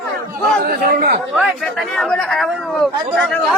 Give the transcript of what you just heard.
ওই বেতানিয়া বলে খারাপ।